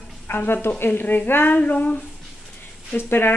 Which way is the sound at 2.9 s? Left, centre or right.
Left.